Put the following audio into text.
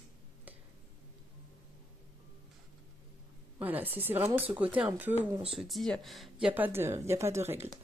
Voilà, c'est vraiment ce côté un peu où on se dit, il n'y a pas de règle.